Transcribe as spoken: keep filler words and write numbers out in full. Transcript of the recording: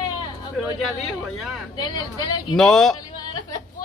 Pero ya dijo, ya. Dele, dele el No.